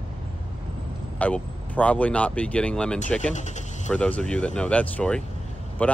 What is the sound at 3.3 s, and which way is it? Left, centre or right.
Speech, left.